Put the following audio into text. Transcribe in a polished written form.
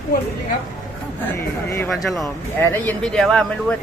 อ้วนจริงครับ นี่วันฉลอง ได้ยินพี่เดียว่าไม่รู้ว่า